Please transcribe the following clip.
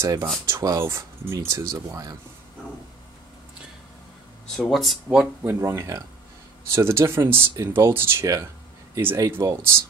Say about 12 meters of wire. So what went wrong here? So the difference in voltage here is 8 volts.